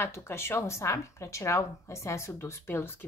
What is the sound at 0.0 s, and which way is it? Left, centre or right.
A woman's voice, left.